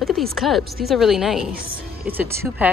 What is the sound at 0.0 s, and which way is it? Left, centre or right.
Speech, centre.